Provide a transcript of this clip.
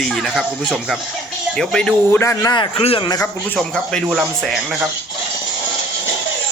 นะครับคุณผู้ชมครับ เดี๋ยวไปดูด้านหน้าเครื่องนะครับ คุณผู้ชมครับ ไปดูลำแสงนะครับ